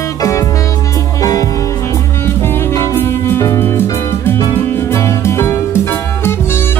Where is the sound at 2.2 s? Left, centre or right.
Left.